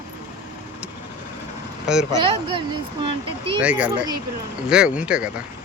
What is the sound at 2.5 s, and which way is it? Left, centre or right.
Speech, centre.